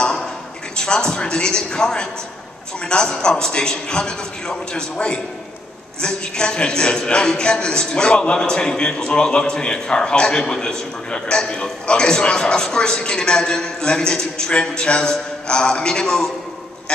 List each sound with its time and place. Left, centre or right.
0.7 s a man's voice: centre